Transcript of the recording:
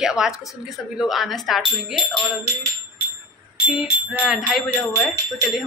आवाज़ को सुन के सभी लोग आना स्टार्ट होंगे। और अभी 2:30 बजा हुआ है, तो चलिए।